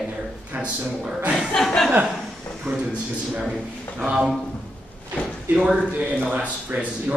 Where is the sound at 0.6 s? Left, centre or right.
Right.